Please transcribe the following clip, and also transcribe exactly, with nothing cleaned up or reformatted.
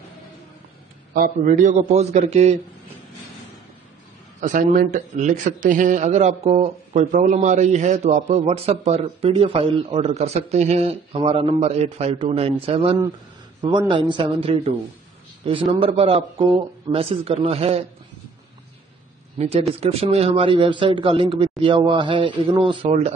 आप वीडियो को पॉज करके असाइनमेंट लिख सकते हैं। अगर आपको कोई प्रॉब्लम आ रही है तो आप व्हाट्सएप पर P D F file order कर सकते हैं। हमारा number eight five two nine seven one nine seven three two, तो इस नंबर पर आपको मैसेज करना है। नीचे डिस्क्रिप्शन में हमारी वेबसाइट का लिंक भी दिया हुआ है, इग्नो सोल्ड।